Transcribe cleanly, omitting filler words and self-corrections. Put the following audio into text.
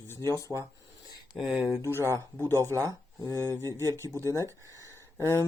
Wzniosła duża budowla, wielki budynek.